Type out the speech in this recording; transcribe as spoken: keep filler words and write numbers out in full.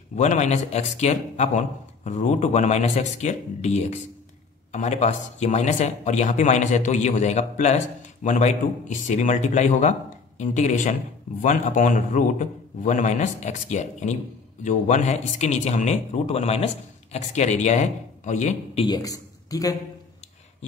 One minus x square upon root one minus x square d x. हमारे पास ये minus है और यहाँ पे माइनस है तो ये हो जाएगा plus one by two, इससे भी मल्टीप्लाई होगा integration one upon root one minus x square, यानी जो वन है इसके नीचे हमने root one minus x square दे दिया है और ये डी एक्स, ठीक है।